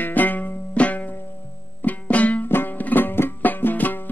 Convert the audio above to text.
(no speech)